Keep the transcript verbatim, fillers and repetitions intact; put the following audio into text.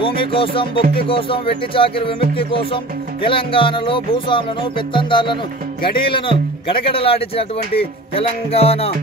భూమి కోసం, భుక్తి కోసం, వెట్టి చాకిరి విముక్తి కోసం తెలంగాణలో భూస్వాములను, పెత్తందారులను, గడీలను గడగడలాడించినటువంటి తెలంగాణ.